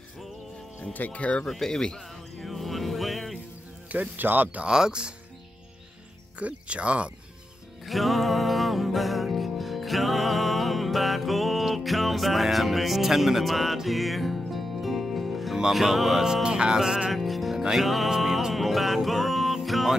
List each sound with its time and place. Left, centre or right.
0.9 s speech: left
1.5 s speech: centre
2.4 s music: centre
3.9 s speech: right
4.6 s music: centre
6.4 s speech: right
7.8 s music: centre
16.4 s music: centre
17.1 s music: centre